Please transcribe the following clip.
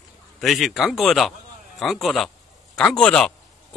得行，刚过到，刚过到，刚过到。